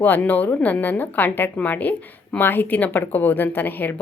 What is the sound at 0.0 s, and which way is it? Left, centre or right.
Speech, left.